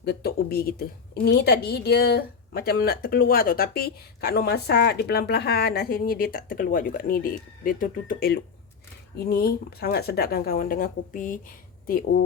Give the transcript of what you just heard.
Getuk ubi kita. Ini tadi dia macam nak terkeluar tau. Tapi Kak Noh masak dia perlahan-perlahan. Akhirnya dia tak terkeluar juga. Ni dia tertutup elok. Ini sangat sedap kan kawan dengan kopi TO.